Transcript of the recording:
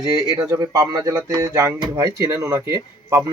যে এটা যাবে পাবনা জেলাতে, জাহাঙ্গীর ভাই চেনেন ওনাকে, পাবনা।